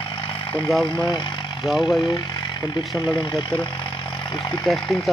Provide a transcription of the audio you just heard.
पंजाब में जाओगा यो कंपटीशन लड़न खातर, उसकी टेस्टिंग।